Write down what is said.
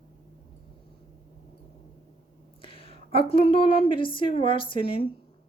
Aklında olan birisi var senin.